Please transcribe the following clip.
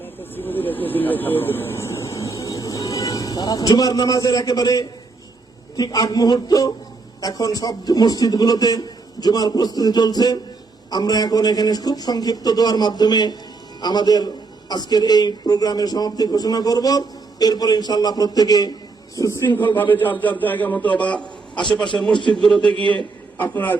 জুমার নামাজের একেবারে ঠিক আগ মুহূর্ত, এখন সব মসজিদগুলোতে জুমার প্রস্তুতি চলছে। আমরা এখন এখানে খুব সংক্ষিপ্ত দোয়ার মাধ্যমে আমাদের আজকের এই প্রোগ্রামের সমাপ্তি ঘোষণা করব। এরপরে ইনশাআল্লাহ প্রত্যেকে সুশৃঙ্খল ভাবে যার যার জায়গা মতো বা আশেপাশের মসজিদগুলোতে গিয়ে আপনারা।